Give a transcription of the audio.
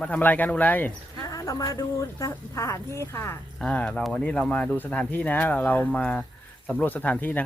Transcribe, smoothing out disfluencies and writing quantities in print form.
มาทำอะไรกันอุไร ค่ะเรามาดูสถานที่ค่ะ เราวันนี้เรามาดูสถานที่นะ เรามาสำรวจสถานที่นะ